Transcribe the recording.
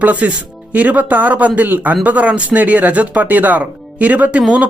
പ്ലസിസ് 26 പന്തിൽ 50 റൺസ് നേടിയ രജത് പട്ടീദാർ 23.